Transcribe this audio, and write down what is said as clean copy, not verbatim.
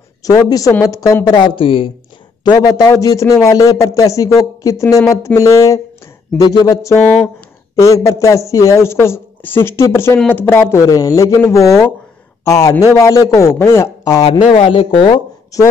2400 मत कम प्राप्त हुए। तो बताओ जीतने वाले प्रत्याशी को कितने मत मिले? देखिए बच्चों, एक प्रत्याशी है उसको 60% मत प्राप्त हो रहे हैं, लेकिन वो हारने वाले को, भाई हारने वाले को।